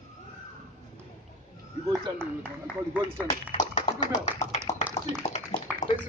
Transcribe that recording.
You go stand in the corner. I call you, go and stand. You come here. See, face.